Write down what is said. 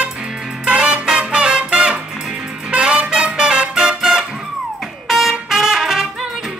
(no speech)